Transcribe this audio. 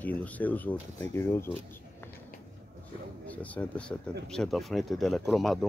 Aqui, não sei os outros, tem que ver os outros. 60, 70% à frente dela é cromadon.